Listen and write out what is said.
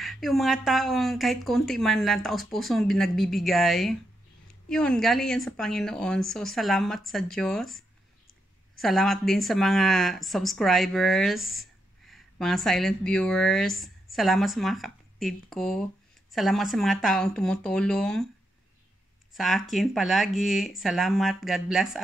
Yung mga taong kahit konti man lang taos-pusong binagbibigay, yun, galing yan sa Panginoon. So, salamat sa Diyos. Salamat din sa mga subscribers, mga silent viewers. Salamat sa mga kapatid ko. Salamat sa mga taong tumutulong sa akin palagi. Salamat. God bless.